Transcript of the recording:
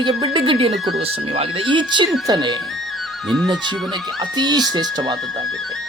ಬಿಡುಗಡೆಯನ್ನು ಕೊಡುವ ಸಮಯವಾಗಿದೆ. ಈ ಚಿಂತನೆ ನಿನ್ನ ಜೀವನಕ್ಕೆ ಅತೀ ಶ್ರೇಷ್ಠವಾದದ್ದಾಗಿದೆ.